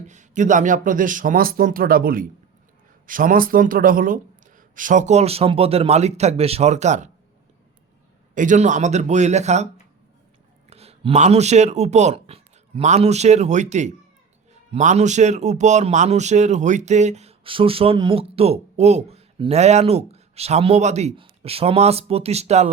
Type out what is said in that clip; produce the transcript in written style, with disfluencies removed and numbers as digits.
কিন্তু আমি আপনাদের সমাজতন্ত্রটা বলি। সমাজতন্ত্রটা হলো সকল সম্পদের মালিক থাকবে সরকার। এই জন্য আমাদের বইয়ে লেখা, মানুষের উপর মানুষের হইতে, মানুষের উপর মানুষের হইতে শোষণ মুক্ত ও ন্যায়ানুগ সাম্যবাদী সমাজ প্রতিষ্ঠা।